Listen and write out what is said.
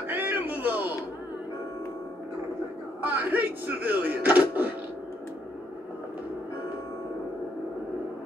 I am the law. I hate civilians.